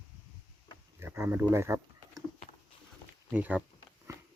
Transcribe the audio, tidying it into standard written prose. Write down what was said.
เดี๋ยวพามาดูเลยครับ นี่ครับ